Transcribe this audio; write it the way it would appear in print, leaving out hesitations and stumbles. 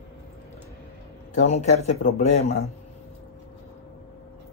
Então eu não quero ter problema.